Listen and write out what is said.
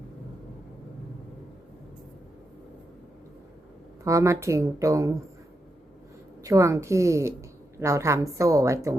พอมาถึงตรง ช่วงที่เราทำโซ่ไว้ตรง